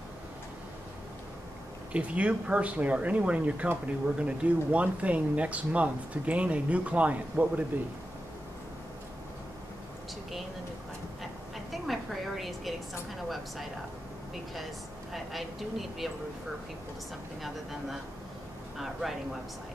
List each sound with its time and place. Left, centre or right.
1.9 s speech: centre
11.7 s a sound: centre
15.1 s speech: centre
18.8 s speech: centre